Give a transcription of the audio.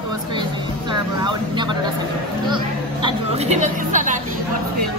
It was crazy. Terrible. I would never do that again. I drove. It's not that deep, but still.